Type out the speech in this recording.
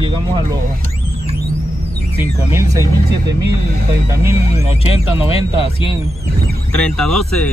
Llegamos a los 5.000, 6.000, 7.000, 30.000, 80, 90, 100. 30, 12.